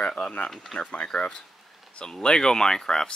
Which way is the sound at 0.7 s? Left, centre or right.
Centre.